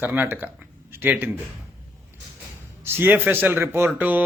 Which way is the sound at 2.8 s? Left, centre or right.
Right.